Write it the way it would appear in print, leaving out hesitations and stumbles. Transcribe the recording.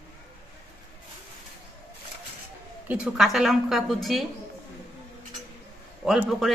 কিছু কাঁচা লঙ্কা কুচি, অল্প করে।